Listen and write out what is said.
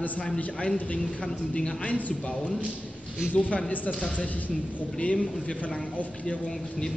Heimlich eindringen kann, um Dinge einzubauen. Insofern ist das tatsächlich ein Problem und wir verlangen Aufklärung neben